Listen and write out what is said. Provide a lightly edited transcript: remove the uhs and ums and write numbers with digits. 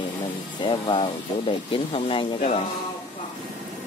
Mình sẽ vào chủ đề chính hôm nay nha các bạn.